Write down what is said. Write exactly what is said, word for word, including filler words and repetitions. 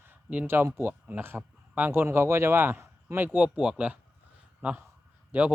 ดินจอมปลวกนะครับ บางคนเขาก็จะว่าไม่กลัวปลวกเหรอ เนาะเดี๋ยว